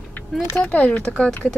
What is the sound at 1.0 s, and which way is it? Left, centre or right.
Speech, centre.